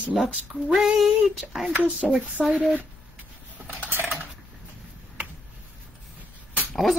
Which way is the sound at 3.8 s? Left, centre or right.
Right.